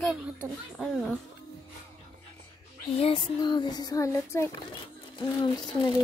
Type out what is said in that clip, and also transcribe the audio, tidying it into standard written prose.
I don't know. Yes, no, this is how it looks like. I'm just gonna leave.